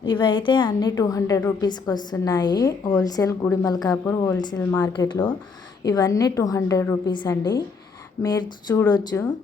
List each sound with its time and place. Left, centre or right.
0.0 s a woman's voice: centre